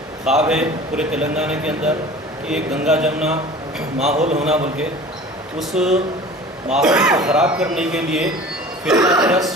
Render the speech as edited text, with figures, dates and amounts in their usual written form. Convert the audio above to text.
ख्वाब है पूरे तेलंगाना के अंदर कि एक गंगा जमुना माहौल होना बोल के, उस माहौल को ख़राब करने के लिए फिरका परस्त।